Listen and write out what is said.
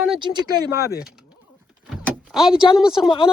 Cimcikleriyim abi. Abi canımı sıkma.